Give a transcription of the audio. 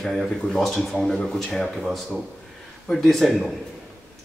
या फिर कोई lost and found अगर कुछ है आपके पास तो, but they said no.